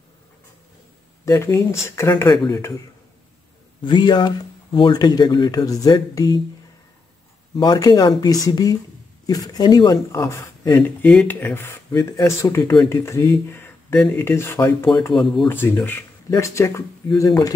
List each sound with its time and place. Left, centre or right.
1.2 s speech: centre
3.8 s speech: centre
7.5 s speech: centre